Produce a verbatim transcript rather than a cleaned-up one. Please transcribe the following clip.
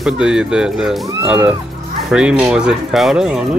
Put the, the, the other cream, or is it powder or no?